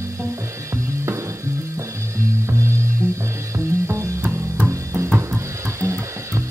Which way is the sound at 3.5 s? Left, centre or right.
Right.